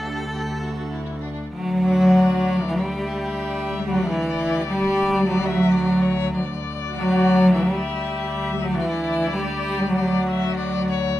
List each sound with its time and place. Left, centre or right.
1.7 s music: centre
3.9 s cello: centre
5.8 s music: centre
6.0 s music: left
7.0 s music: centre